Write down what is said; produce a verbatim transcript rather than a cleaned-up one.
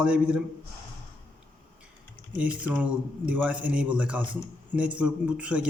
Sağlayabilirim. External device enable'da kalsın. Network boot'a.